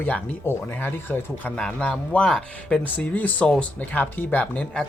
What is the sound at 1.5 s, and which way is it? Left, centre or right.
Speech, centre.